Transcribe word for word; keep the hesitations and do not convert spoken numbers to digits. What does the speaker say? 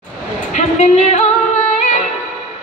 I've been here all night.